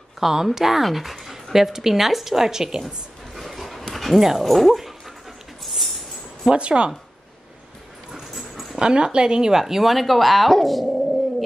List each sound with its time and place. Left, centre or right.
0.2 s speech: centre
3.3 s a sound: centre
3.9 s speech: centre
5.6 s a sound: centre
6.5 s speech: right
8.1 s dog: centre
8.7 s speech: right
9.5 s speech: centre